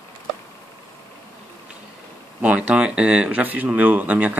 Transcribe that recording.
Bom, então eu já fiz na minha